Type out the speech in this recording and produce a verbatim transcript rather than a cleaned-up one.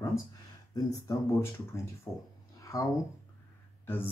Then it's doubled to twenty-four. How does